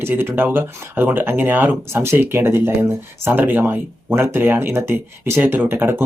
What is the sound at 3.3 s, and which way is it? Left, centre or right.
Speech, right.